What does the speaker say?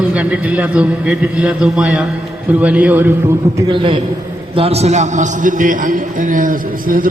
കണ്ടിട്ടില്ലാത്തതും കേട്ടിട്ടില്ലാത്തതുമായ ഒരു വലിയ ഒരു കുട്ടികളുടെ ദാറുസ്സലാം മസ്ജിദിന്റെ.